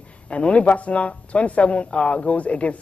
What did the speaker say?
And only Barcelona 27 goals against.